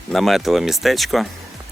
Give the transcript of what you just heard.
Наметове містечко.